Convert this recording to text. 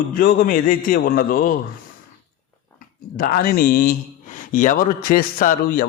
ఉద్యోగం ఏదైతే ఉన్నదో దానిని ఎవరు చేస్తారు?